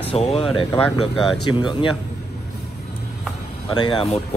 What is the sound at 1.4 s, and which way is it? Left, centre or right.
Speech, centre.